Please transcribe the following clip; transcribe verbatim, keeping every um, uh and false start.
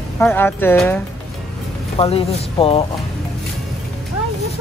Hi, ate. Palinis po. Ay, ito.